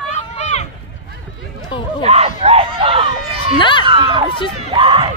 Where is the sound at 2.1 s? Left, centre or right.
Right.